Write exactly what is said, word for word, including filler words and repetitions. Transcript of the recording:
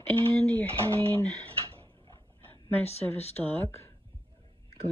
And you're hearing my service dog.